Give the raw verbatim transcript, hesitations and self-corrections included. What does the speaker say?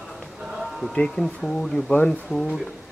You take in food, you burn food.